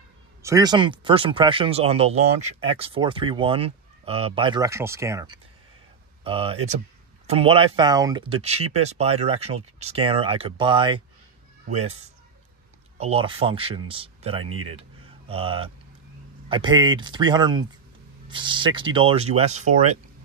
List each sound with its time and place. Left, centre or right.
0.4 s a man's voice: centre
14.4 s speech: right
14.8 s a sound: centre
16.4 s speech: centre